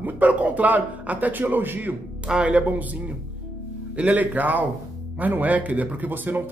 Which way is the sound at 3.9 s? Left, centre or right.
Right.